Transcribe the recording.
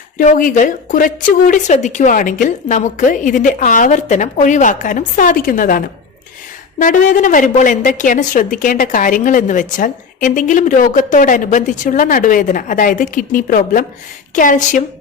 രോഗികൾ കുറച്ചുകൂടി ശ്രദ്ധിക്കുകയാണെങ്കിൽ നമുക്ക് ഇതിന്റെ ആവർത്തനം ഒഴിവാക്കാനും സാധിക്കുന്നതാണ്. നടുവേദന വരുമ്പോൾ എന്തൊക്കെയാണ് ശ്രദ്ധിക്കേണ്ട കാര്യങ്ങൾ എന്ന് വെച്ചാൽ, എന്തെങ്കിലും രോഗത്തോടനുബന്ധിച്ചുള്ള നടുവേദന, അതായത് kidney problem, calcium